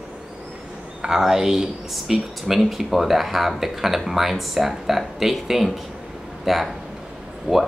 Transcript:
I speak to many people that have the kind of mindset that they think that